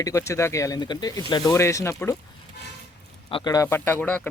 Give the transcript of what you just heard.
బయటకు వచ్చేదాకా వేయాలి. ఎందుకంటే ఇట్లా డోర్ వేసినప్పుడు అక్కడ పట్టా కూడా అక్కడ.